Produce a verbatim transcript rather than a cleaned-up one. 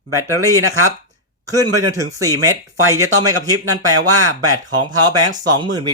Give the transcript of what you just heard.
แบตเตอรี่นะครับ ขึ้นไปจนถึง สี่ เม็ดไฟจะต้องไม่กระพริบ นั่นแปลว่าแบตของ power bank สองหมื่น